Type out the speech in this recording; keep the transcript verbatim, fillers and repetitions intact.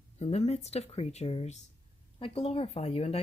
In the midst of creatures, I glorify you and I